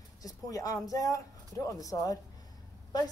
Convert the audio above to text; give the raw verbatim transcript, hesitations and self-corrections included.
Just pull your arms out, do it on the side.